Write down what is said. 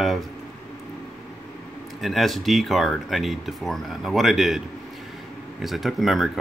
Have an SD card I need to format. Now what I did is I took the memory